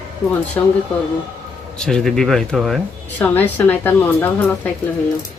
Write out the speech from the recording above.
মন সঙ্গী করব। সে যদি বিবাহিত হয়? সমস্যা নাই, তার মনটা ভালো থাকলে হইল।